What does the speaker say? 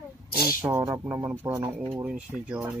Ang sarap naman pala ng orange ni Johnny.